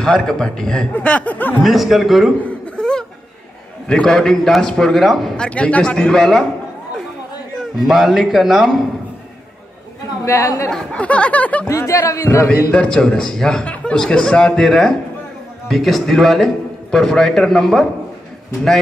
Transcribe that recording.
Bihar का party है। Musical Guru recording dance programme Vikesh Dilwala, मालिक का नाम रविंदर चौरसिया। उसके साथ दे रहे हैं विकेश दिलवाले, प्रोपराइटर नंबर 9।